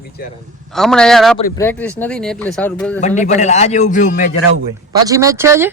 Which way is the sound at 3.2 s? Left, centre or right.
Centre.